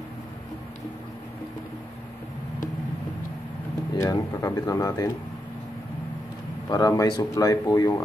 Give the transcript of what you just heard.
Yan, kakabit lang natin para may supply po yung